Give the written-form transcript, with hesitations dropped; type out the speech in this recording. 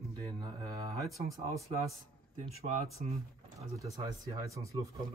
Den Heizungsauslass, den schwarzen. Also das heißt, die Heizungsluft kommt